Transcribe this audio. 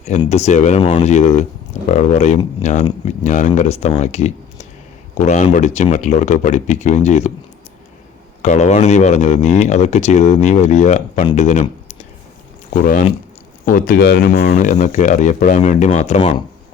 എന്ത് സേവനമാണ് ചെയ്തത്? അപ്പോൾ അയാൾ പറയും, ഞാൻ വിജ്ഞാനം കരസ്ഥമാക്കി, ഖുർആൻ പഠിച്ച് മറ്റുള്ളവർക്ക് പഠിപ്പിക്കുകയും ചെയ്തു. കളവാണ് നീ പറഞ്ഞത്. നീ അതൊക്കെ ചെയ്തത് നീ വലിയ പണ്ഡിതനും ഖുർആൻ ഓത്തുകാരനുമാണ് എന്നൊക്കെ അറിയപ്പെടാൻ വേണ്ടി മാത്രമാണ്.